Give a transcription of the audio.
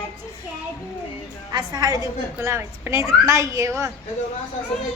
असं हळदी कुंकू लावायचं, पण याच्यात नाहीये व.